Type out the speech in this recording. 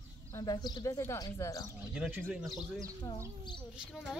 من برکت بهت دان این زرا. یه چیزی این خوزی؟ ها.